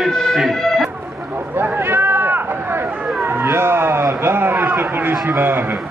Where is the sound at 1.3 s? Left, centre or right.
Right.